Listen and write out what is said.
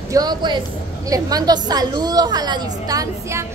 Yo pues les mando saludos a la distancia.